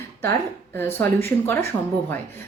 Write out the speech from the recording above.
তার সলিউশন করা সম্ভব হয়।